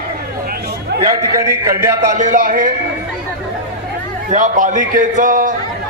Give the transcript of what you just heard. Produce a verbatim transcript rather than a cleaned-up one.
या ठिकाणी करण्यात आलेला आहे. या बालिकेचं.